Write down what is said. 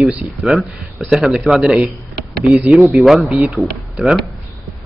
و C، تمام. بس إحنا بنكتبها عندنا إيه؟ B 0، B 1، B 2، تمام.